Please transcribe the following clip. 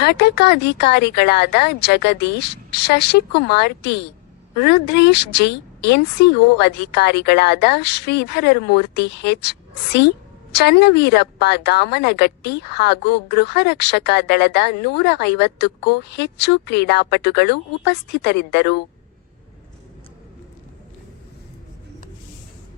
ಘಟಕಾಧಿಕಾರಿಗಳಾದ Jagadish, Shashikumar T. Rudresh G, NCO ಅಧಿಕಾರಿಗಳಾದ ಶ್ರೀಧರರ್ಮೂರ್ತಿ H. C, Channaveerappa ಗಾಮನಗಟ್ಟಿ ಹಾಗೂ ಗೃಹರಕ್ಷಕ ದಳದ 150ಕ್ಕೂ ಹೆಚ್ಚು ಕ್ರೀಡಾಪಟುಗಳು ಉಪಸ್ಥಿತರಿದ್ದರು.